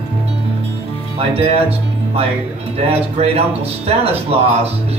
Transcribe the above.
My dad's great uncle Stanislaus is